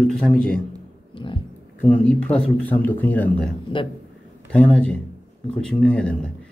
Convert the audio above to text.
루트 3이지. 네. 그러면 2 플러스 루트 3도 근이라는 거야. 네. 당연하지. 그걸 증명해야 되는 거야.